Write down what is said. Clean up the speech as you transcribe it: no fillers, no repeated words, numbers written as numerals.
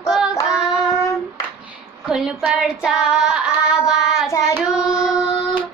काम खोल्नुपर्छ आवाजहरू।